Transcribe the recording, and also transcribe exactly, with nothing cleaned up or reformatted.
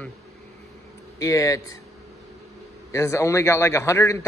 It has only got like a hundred